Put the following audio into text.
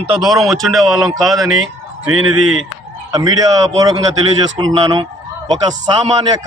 ఇంత దూరం వచ్చిండే వాళ్ళం కాదని నేను ఇది మీడియా పూర్వకంగా తెలియజేసుకుంటున్నాను. ఒక సామాన్య.